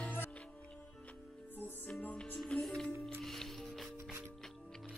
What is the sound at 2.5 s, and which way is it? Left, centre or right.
Music, centre.